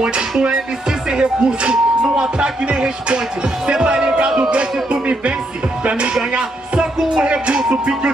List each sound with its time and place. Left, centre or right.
0.4 s speech: right
4.4 s music: right
5.9 s speech: right
6.3 s music: right